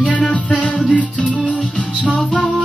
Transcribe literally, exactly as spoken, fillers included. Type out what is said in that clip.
Rien à faire du tout, je m'envoie.